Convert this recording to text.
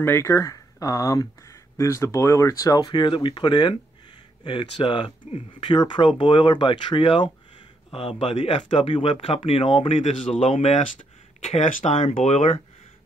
Maker. This is the boiler itself here that we put in. It's a PurePro boiler by Trio, by the FW Webb Company in Albany. This is a low mast cast iron boiler.